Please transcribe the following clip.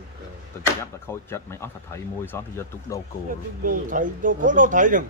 ទៅចាប់តែខូចចិត្តមិនអស់តែត្រីមួយសោះទៅយកទូកដូរគោល ដូរត្រីដូរគោលដូរត្រីហ្នឹង។